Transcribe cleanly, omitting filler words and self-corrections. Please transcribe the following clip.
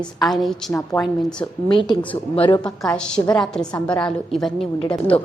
ఆయన ఇచ్చిన appointments, meetings, మరోపక్క శివరాత్రి సంబరాలు ఇవన్నీ ఉండడంతో.